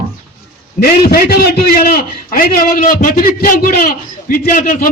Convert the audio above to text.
నేను సైతం అంటూ ఇలా హైదరాబాద్ లో ప్రతినిత్యం కూడా విద్యార్థుల.